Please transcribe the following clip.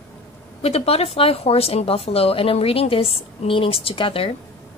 With the butterfly, horse, and buffalo, and I'm reading these meanings together.